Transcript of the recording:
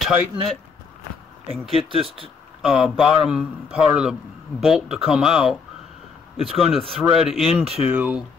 Tighten it and get this bottom part of the bolt to come out, it's going to thread into